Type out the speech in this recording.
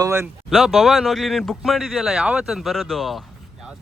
Bhavan low Bhavan, ಹೋಗ್ಲಿ, ನೀನ್ book ಮಾಡಿದ್ಯಲ್ಲ, ಯಾವತ್ತಂದ್ ಬರೋದು?